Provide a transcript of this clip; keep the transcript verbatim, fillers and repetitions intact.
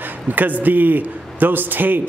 Because the those tapes